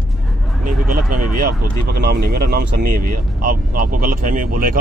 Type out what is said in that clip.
नहीं, कोई गलत फहमी भैया आपको, दीपक नाम नहीं, मेरा नाम सन्नी है भैया। आपको गलत फहमी बोलेगा।